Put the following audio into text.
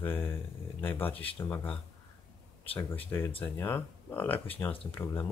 Najbardziej się domaga czegoś do jedzenia, no ale jakoś nie mam z tym problemu.